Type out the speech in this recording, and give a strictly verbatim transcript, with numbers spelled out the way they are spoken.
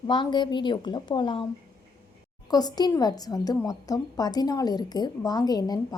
வாங்க வீடியோக்குள்ளே போகலாம். கொஸ்டின் வேர்ட்ஸ் வந்து மொத்தம் பதினாலு இருக்குது. வாங்க என்னன்னு.